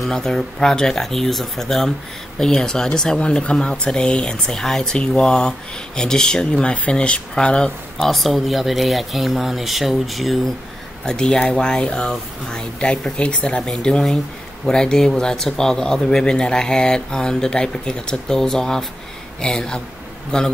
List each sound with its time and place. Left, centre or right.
0.0 s speech: centre
8.0 s speech: centre
11.1 s speech: centre